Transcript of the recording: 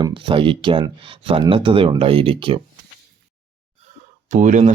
സഹിക്കാൻ സന്നദ്ധതയുണ്ടായിരിക്കും. പൂര.